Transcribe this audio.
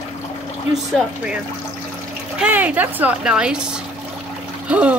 You suck, man. Hey, that's not nice.